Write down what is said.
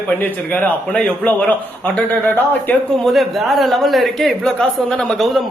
பண்ணி வச்சிருக்காரு. அப்படின்னா எவ்வளவு வரும்? அடடடடா, கேட்கும் போதே வேற லெவல்ல இருக்கே. இவ்வளவு காசு வந்தா நம்ம கௌதம்.